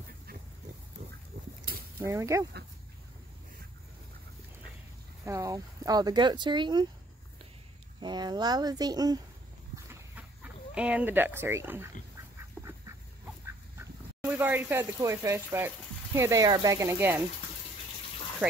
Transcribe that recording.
There we go. Oh, all the goats are eating, and Lila's eating, and the ducks are eating. We've already fed the koi fish, but here they are begging again.